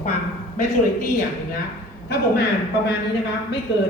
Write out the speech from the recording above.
ความ maturity อย่างหนึ่งแล้ว ถ้าผมอ่านประมาณนี้นะครับ ไม่เกิน